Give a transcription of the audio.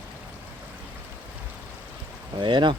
O, ayan o.